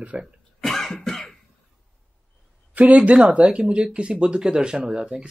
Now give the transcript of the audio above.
Effect. फिर एक दिन आता है कि मुझे किसी बुद्ध के दर्शन हो जाते हैं, किसी।